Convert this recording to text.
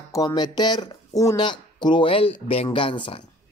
Cometer una cruel venganza.